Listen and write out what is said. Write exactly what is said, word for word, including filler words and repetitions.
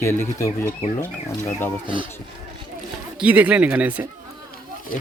লিখিত অভিযোগ করলো, আমরা ব্যবস্থা নিচ্ছি। কি দেখলেন এখানে এসে?